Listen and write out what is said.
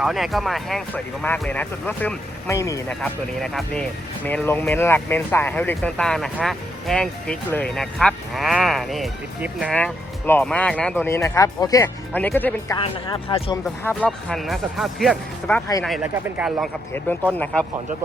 เนี่ยก็มาแห้งสวยดีมากๆเลยนะ จุดรั่วซึมไม่มีนะครับตัวนี้นะครับนี่เมนลงเมนหลักเมนสายไฮดรอลิกต่างๆนะฮะแห้งกริ๊กเลยนะครับ นี่กริ๊บๆนะฮะหล่อมากนะตัวนี้นะครับโอเค อันนี้ก็จะเป็นการนะฮะพาชมสภาพรอบคันนะสภาพเครื่องสภาพภายในแล้วก็เป็นการลองขับ test เบื้องต้นนะครับของเจ้าตัว